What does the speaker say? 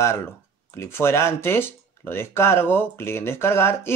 Clic fuera antes, lo descargo, clic en descargar y